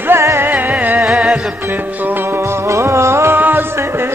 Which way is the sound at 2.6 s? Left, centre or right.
Right.